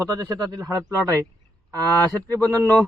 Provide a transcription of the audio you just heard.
स्वतःच्या शेतातील हळद प्लॉट आहे. शेतकरी बंधूंनो.